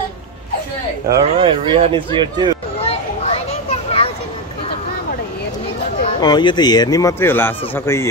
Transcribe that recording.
Alright, Rihan is here too. What is the house in the यो त हेर्ने मात्रै होला जस्तो छ, खै।